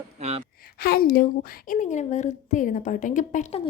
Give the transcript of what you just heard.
Hello, ഇന്നിങ്ങനെ വെറുതെ ഇരുന്നപ്പോൾ കേട്ടോ എനിക്ക് പെട്ടെന്ന്.